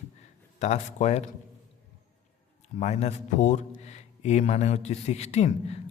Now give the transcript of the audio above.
তার square minus four এ মানে হচ্ছে 16।